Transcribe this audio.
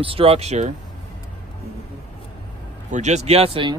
Structure. We're just guessing.